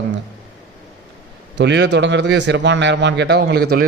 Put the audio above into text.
தொழிலை தொடங்குறதுக்கு சிறப்பான நேரமானு கேட்டால் உங்களுக்கு தொழில்.